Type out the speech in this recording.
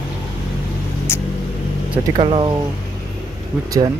Jadi kalau hujan.